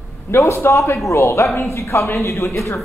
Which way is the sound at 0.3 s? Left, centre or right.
Left.